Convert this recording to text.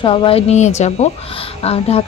সবাই নিয়ে যাব। ঢাকা।